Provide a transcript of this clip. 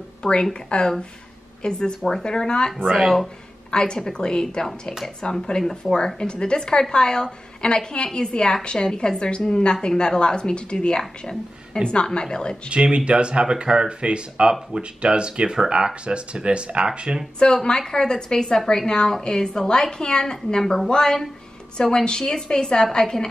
Brink of, is this worth it or not? Right. So I typically don't take it. So I'm putting the 4 into the discard pile, and I can't use the action because there's nothing that allows me to do the action. It's not in my village. Jaimee does have a card face up, which does give her access to this action. So my card that's face up right now is the Lycan number 1. So when she is face up, I can